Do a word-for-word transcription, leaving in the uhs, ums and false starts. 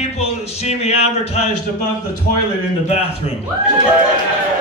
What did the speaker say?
People that see me advertised above the toilet in the bathroom.